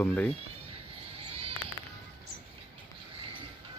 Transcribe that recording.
ఉంది.